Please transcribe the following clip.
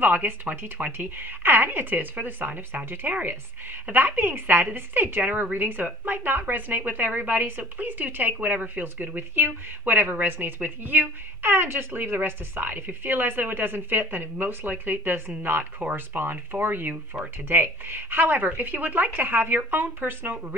August 2020, and it is for the sign of Sagittarius. That being said, this is a general reading, so it might not resonate with everybody, so please do take whatever feels good with you, whatever resonates with you, and just leave the rest aside. If you feel as though it doesn't fit, then it most likely does not correspond for you for today. However, if you would like to have your own personal